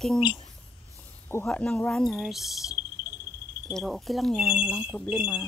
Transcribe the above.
Aking kuha ng runners. Pero okay lang yan, walang problema.